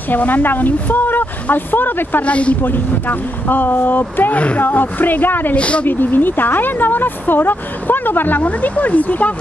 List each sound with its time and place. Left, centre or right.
0.1 s speech: left
2.2 s speech: left
2.6 s speech: left
5.6 s speech: left
5.9 s speech: left